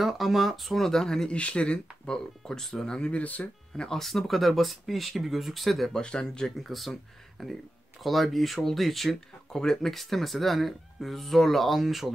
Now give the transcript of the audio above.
Ama sonradan hani işlerin, kocası da önemli birisi. Hani aslında bu kadar basit bir iş gibi gözükse de başta hani Jack Nicholson hani kolay bir iş olduğu için kabul etmek istemese de hani zorla almış oluyor.